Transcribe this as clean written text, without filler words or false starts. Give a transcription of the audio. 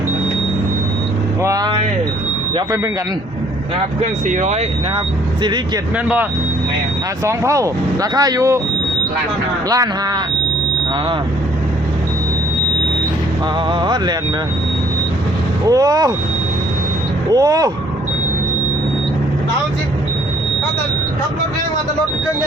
ว้ายเดี๋ยวไปเบิ่งกันนะครับ เครื่อง 400 นะครับซีรีส์7แม่นบ่ แม่ สองเผาราคาอยู่ ล้านห้า ล้านห้าอ๋อแลนไหมโอ้ โอ้ เอาสิถ้าแต่ขับรถแห้งมาแต่รถเครื่อง